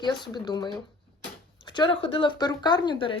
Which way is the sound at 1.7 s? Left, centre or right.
Centre.